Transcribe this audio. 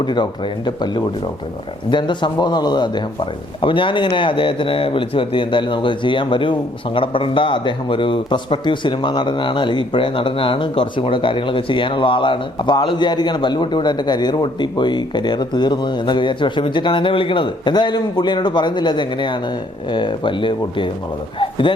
പൊട്ടി ഡോക്ടറെ, എൻ്റെ പല്ല് പൊട്ടി ഡോക്ടറെ എന്ന് പറയാം. ഇതെന്താ സംഭവം എന്നുള്ളത് അദ്ദേഹം പറയുന്നില്ല. അപ്പോൾ ഞാനിങ്ങനെ അദ്ദേഹത്തിനെ വിളിച്ചു വരുത്തി, എന്തായാലും നമുക്ക് ചെയ്യാൻ വരൂ, സങ്കടപ്പെടേണ്ട, അദ്ദേഹം ഒരു പ്രൊസ്പെക്റ്റീവ് സിനിമാ നടനാണ്, അല്ലെങ്കിൽ ഇപ്പോഴേ നടനാണ്, കുറച്ചും കൂടെ കാര്യങ്ങളൊക്കെ ചെയ്യാനുള്ള ആളാണ്. അപ്പോൾ ആൾ വിചാരിക്കുകയാണ് പല്ല് പൊട്ടി ഇവിടെ എൻ്റെ കരിയർ പൊട്ടിപ്പോയി, കരിയർ തീർന്ന് എന്നൊക്കെ വിചാരിച്ച് വിഷമിച്ചിട്ടാണ് എന്നെ വിളിക്കുന്നത്. എന്തായാലും പുള്ളി എന്നോട് പറയുന്നില്ല അത് എങ്ങനെയാണ് പല്ല് പൊട്ടിയതെന്നുള്ളതൊക്കെ.